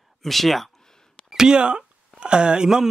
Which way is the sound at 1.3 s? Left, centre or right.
Centre.